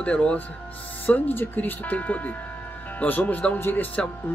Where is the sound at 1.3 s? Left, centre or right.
Left.